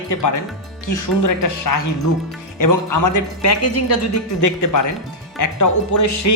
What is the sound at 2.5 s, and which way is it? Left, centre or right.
Speech, left.